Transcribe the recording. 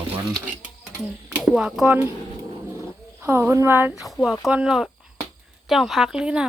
ก่อน ขัวก่อน พ่อเพิ่นว่าขัวก่อนแล้ว เจ้าผักหรือน้ำ